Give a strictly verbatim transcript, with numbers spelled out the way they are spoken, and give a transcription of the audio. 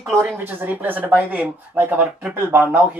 Chlorine which is replaced by the like our triple bond. Now here.